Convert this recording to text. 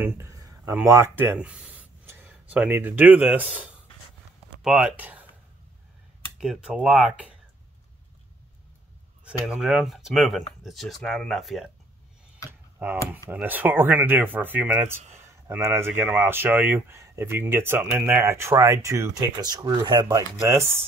I'm locked in. So I need to do this, but get it to lock. See what I'm doing? It's moving. It's just not enough yet. And that's what we're going to do for a few minutes. And then as I get them, I'll show you if you can get something in there. I tried to take a screw head like this.